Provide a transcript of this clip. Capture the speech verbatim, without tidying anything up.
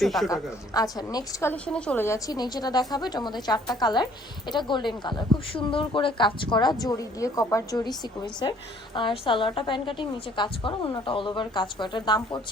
টাকা। আচ্ছা, নেক্সট কালেকশনে চলে যাচ্ছি। নেক্সট যেটা দেখাবো, এটার মধ্যে চারটা কালার। এটা গোল্ডেন কালার, খুব সুন্দর করে কাজ করা জরি দিয়ে, কপার জরি সিকোয়েন্সের। আর সালোয়ারটা প্যান কাটিং, নিচে কাজ করা, অন্যটা অল ওভার কাজ করা। এটার দাম পড়ছে।